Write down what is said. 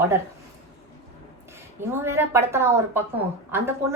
Order. இவன் வேற படுத்துறான் ஒரு பக்கம், அந்த பொண்ணு.